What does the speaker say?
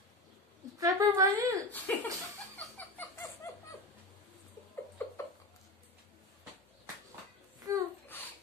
Capek banget.